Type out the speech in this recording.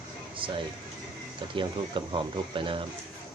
ใส่กระเทียมทุบกับหอมทุบไปนะครับ